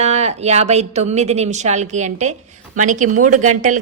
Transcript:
59 నిమిషాలకి, అంటే మనకి 3 గంటలు.